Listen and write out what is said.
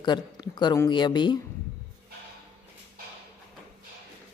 करूँगी अभी।